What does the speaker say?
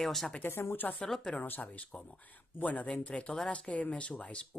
Os apetece mucho hacerlo, pero no sabéis cómo. Bueno, de entre todas las que me subáis,